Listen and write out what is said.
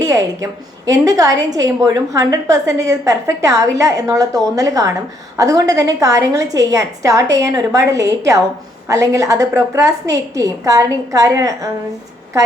ആയിരിക്കും. എന്ത് കാര്യം ചെയ്യുമ്പോഴും 100% പെർഫെക്റ്റ് ആവില്ല എന്നുള്ള തോന്നൽ കാണും. അതുകൊണ്ട് തന്നെ കാര്യങ്ങൾ ചെയ്യാൻ സ്റ്റാർട്ട് ചെയ്യാൻ ഒരുപാട് ലേറ്റ് ആവും, അല്ലെങ്കിൽ അത് പ്രൊക്രാസ്റ്റിനേറ്റ് ചെയ്യും. കാര്യം.